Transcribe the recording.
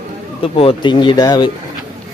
ഇത് പോത്തിങ്കിടാവ്.